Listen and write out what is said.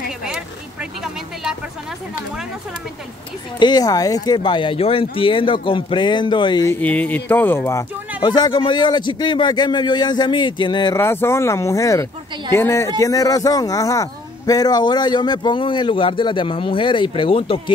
Que ver, y prácticamente las personas se enamoran no solamente del físico. Hija, es que vaya, yo entiendo, comprendo y todo va. O sea, como digo la chiclimba que me vio Yancy a mí, tiene razón la mujer. Tiene razón, ajá. Pero ahora yo me pongo en el lugar de las demás mujeres y pregunto, ¿qué